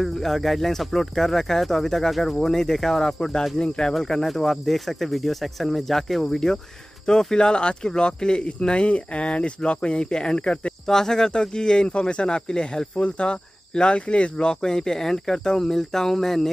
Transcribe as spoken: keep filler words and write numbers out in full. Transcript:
Guidelines upload कर रखा है, तो अभी तक अगर वो नहीं देखा और आपको दार्जिलिंग ट्रैवल करना है तो आप देख सकते हैं वीडियो सेक्शन में जाके वो वीडियो। तो फिलहाल आज के ब्लॉग के लिए इतना ही एंड इस ब्लॉग को यहीं पे एंड करते हैं। तो आशा करता हूँ कि ये इन्फॉर्मेशन आपके लिए हेल्पफुल था। फिलहाल के लिए इस ब्लॉग को यहीं पे एंड करता हूँ, मिलता हूँ मैं।